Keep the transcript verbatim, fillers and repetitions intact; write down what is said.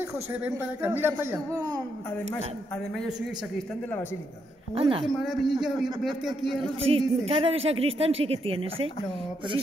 José, ven para acá, mira para allá. Además, además yo soy el sacristán de la basílica. Anda. Uy, qué maravilla verte aquí, ya nos bendices. Sí, cara de sacristán sí que tienes, ¿eh? No, pero Sí.